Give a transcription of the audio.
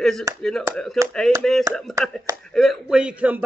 Is, you know, amen, somebody. When you come